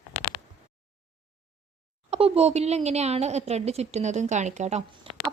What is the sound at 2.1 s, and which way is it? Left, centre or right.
Speech, right.